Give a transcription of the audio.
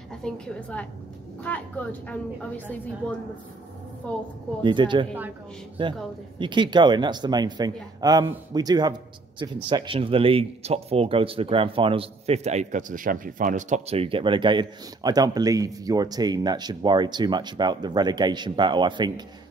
I think it was like quite good, and obviously we won the fourth quarter. You did, you? By goals. Yeah. Goal difference. You keep going, that's the main thing. Yeah. We do have different sections of the league. Top four go to the grand finals, fifth to eighth go to the championship finals, top two get relegated. I don't believe you're a team that should worry too much about the relegation battle. I think